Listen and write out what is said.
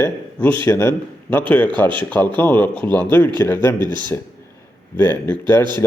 Rusya'nın NATO'ya karşı kalkan olarak kullandığı ülkelerden birisi ve nükleer silah.